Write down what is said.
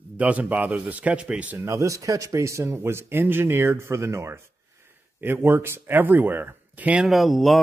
Doesn't bother this catch basin. Now, this catch basin was engineered for the north. It works everywhere. Canada loves